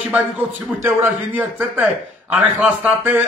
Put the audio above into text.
Baníkovci, buďte uražení, jak chcete, ale chlastáte.